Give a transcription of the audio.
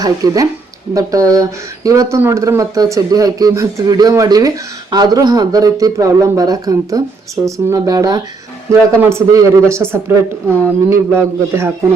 ಹಾಕಿದೆ. ಬಟ್ ಇವತ್ತು ನೋಡಿದ್ರೆ ಮತ್ತೆ ಚಡ್ಡಿ ಹಾಕಿ ಮತ್ತು ವಿಡಿಯೋ ಮಾಡೀವಿ, ಆದರೂ ಅದೇ ರೀತಿ ಪ್ರಾಬ್ಲಮ್ ಬರಕಂತ. ಸೊ ಸುಮ್ಮನೆ ಬೇಡ, ಜಳಕ ಮಾಡ್ಸೋದು ಎರಿದಷ್ಟ separate mini vlog ಜೊತೆ ಹಾಕೋಣ.